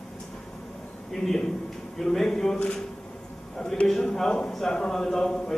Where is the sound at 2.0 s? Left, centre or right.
Centre.